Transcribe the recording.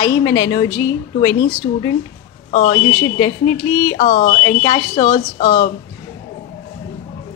Time and energy to any student. You should definitely encash sir's.